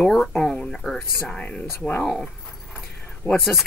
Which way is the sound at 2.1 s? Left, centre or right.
Centre.